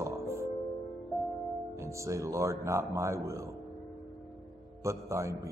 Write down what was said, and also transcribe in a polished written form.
Off and say, Lord, not my will, but thine be.